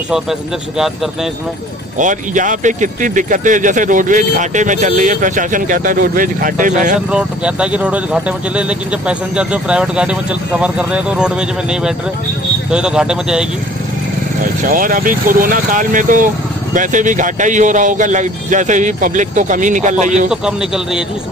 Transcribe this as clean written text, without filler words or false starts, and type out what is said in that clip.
100 passenger शिकायत करते हैं इसमें। और यहाँ पे कितनी दिक्कतें, जैसे रोडवेज घाटे में चल रही है, प्रशासन कहता है रोडवेज घाटे में है। प्रशासन रोड कहता है कि रोडवेज घाटे में चले, लेकिन जब पैसेंजर जो प्राइवेट गाड़ी में चल सफर कर रहे हैं तो रोडवेज में नहीं बैठ रहे, तो ये तो घाटे में जाएगी। अच्छा, और अभी कोरोना काल में तो वैसे भी घाटा ही हो रहा होगा, जैसे ही पब्लिक तो कम ही निकल रही है। तो कम निकल रही है जी।